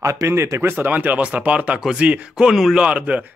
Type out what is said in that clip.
Appendete questo davanti alla vostra porta, così con un Lord.